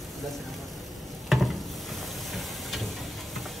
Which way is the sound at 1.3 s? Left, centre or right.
Centre.